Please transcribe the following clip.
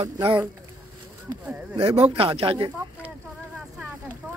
Nào. Đấy, bốc thả chạch. Bốc cho nó ra xa càng tốt.